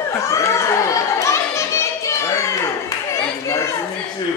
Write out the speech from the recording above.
Thank you. Thank you. Thank you. Nice to meet you.